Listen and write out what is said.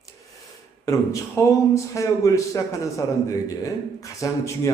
여러분, 처음 사역을 시작하는 사람들에게 가장 중요한